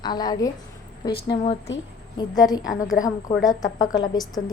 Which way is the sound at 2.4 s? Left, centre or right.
Centre.